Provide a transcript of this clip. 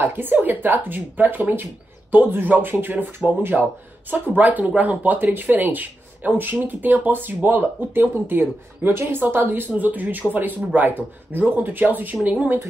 Esse é o retrato de praticamente todos os jogos que a gente vê no futebol mundial. Só que o Brighton no Graham Potter é diferente. É um time que tem a posse de bola o tempo inteiro. Eu já tinha ressaltado isso nos outros vídeos que eu falei sobre o Brighton. No jogo contra o Chelsea, o time em nenhum momento